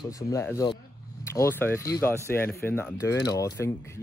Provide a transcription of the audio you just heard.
Put some letters up. Also, if you guys see anything that I'm doing or think,